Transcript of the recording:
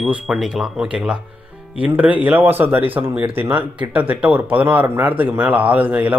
Use பண்ணிக்கலாம். ஓகேங்களா? இன்று இலவச தரிசனம் எடுத்தீங்கன்னா கிட்டத்தட்ட ஒரு 16 மணி நேரத்துக்கு மேலே ஆகுதுங்க.